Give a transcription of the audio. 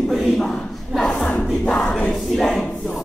Prima la santità del silenzio.